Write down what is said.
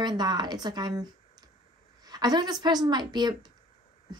And that it's like I feel like this person might be a,